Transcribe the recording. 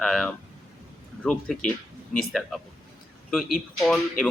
রোগ থেকে নিস্তার পাবো। তো এই ফল এবং